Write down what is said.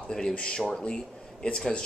The video shortly. It's because